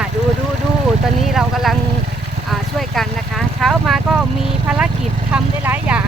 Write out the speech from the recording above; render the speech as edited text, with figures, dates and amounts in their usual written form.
ดูดูดูตอนนี้เรากำลัง ช่วยกันนะคะ เช้ามาก็มีภารกิจทำได้หลายอย่าง